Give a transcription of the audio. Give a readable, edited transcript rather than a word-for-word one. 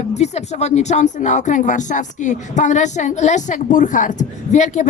Wiceprzewodniczący na Okręg Warszawski, pan Leszek Burchardt. Wielkie